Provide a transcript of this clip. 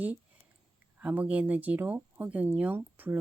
암흑에너지로 허경영.